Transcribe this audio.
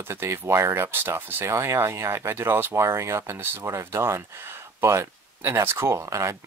That they've wired up stuff and say, oh yeah, I did all this wiring up and this is what I've done, and that's cool, and I